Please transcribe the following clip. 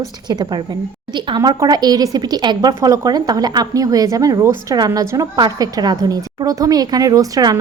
Roast খেতে পারবেন। যদি আমার করা এই রেসিপিটি একবার ফলো করেন তাহলে আপনি হয়ে যাবেন রোস্ট রান্নার জন্য পারফেক্ট রাঁধুনি। প্রথমে এখানে রোস্ট রান্নার